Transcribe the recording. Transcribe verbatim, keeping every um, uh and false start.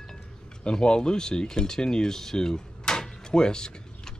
And while Lucy continues to whisk.